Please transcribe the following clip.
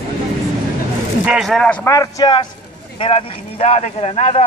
Desde las marchas de la dignidad de Granada.